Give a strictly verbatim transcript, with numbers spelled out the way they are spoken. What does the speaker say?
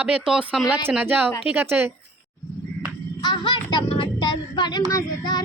তো সামলাচ্ছে না, যাও, ঠিক আছে। आहा, टमाटर बड़े मजेदार।